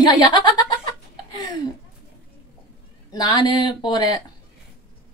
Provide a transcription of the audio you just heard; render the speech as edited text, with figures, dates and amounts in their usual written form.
ஐயா, நானு போறேன்.